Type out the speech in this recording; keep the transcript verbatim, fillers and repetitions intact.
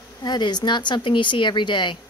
That is not something you see every day.